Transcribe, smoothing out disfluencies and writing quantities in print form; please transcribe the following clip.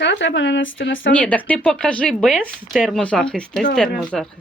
Треба нанести на Ні, так ти покажи без термозахисту і з Добре. термозахистом.